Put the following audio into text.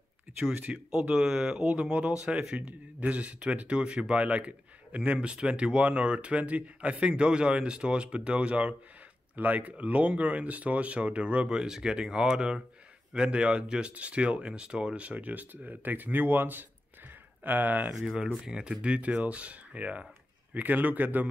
Choose the older models. If you, this is the 22, if you buy like a Nimbus 21 or a 20, I think those are in the stores, but those are like longer in the store, so the rubber is getting harder when they are just still in the store. So just take the new ones. We were looking at the details. Yeah, we can look at them.